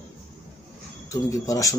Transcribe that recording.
তুমি কি পড়াশোনা?